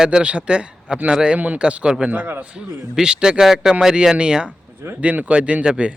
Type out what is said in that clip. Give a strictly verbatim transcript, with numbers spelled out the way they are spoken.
এদের সাথে আপনারা এমন কাজ করবেন না। বিশ টাকা একটা মারিয়া নিয়া দিন কয়দিন যাবে।